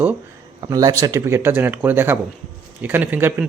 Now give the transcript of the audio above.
আপনার লাইফ সার্টিফিকেটটা জেনারেট করে দেখাবো। এখানে ফিঙ্গারপ্রিন্ট।